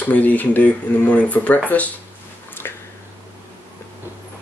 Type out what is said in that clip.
Smoothie you can do in the morning for breakfast.